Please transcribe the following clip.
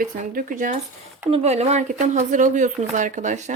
Dökeceğiz. Bunu böyle marketten hazır alıyorsunuz arkadaşlar.